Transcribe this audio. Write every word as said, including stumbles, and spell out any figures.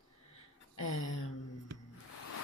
Um.